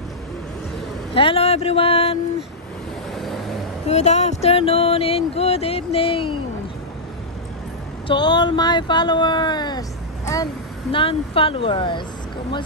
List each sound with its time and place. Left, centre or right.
1.1 s speech: centre
3.2 s vehicle: centre
3.8 s speech: left
8.1 s speech: centre